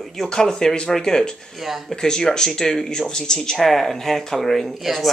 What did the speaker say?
Your colour theory is very good. Yeah. Because you actually do, you obviously teach hair and hair colouring as well.